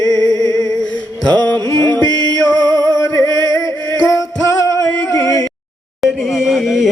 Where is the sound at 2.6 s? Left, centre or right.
Right.